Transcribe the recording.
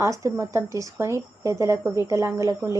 ఆస్తి మొత్తం తీసుకొని పేదలకు, వికలాంగులకు.